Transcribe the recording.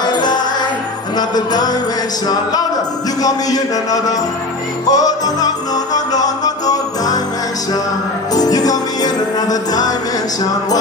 Line, another dimension. Louder, you got me in another. Oh no no no no no no no dimension. You got me in another dimension.